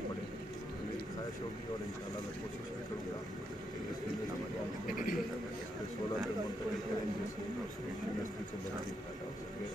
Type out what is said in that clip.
पड़े। तो मेरी ख्वाहिश होगी और इंशाअल्लाह मैं कोशिश भी करूँगा कि इस यूनिवर्सिटी को हम फिर 16 पे मुंतकिल करें, जिससे यूनिवर्सिटी को बड़ा।